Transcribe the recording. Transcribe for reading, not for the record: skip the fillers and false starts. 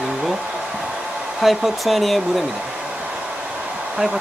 그리고 하이퍼 20의 무대입니다. 하이퍼.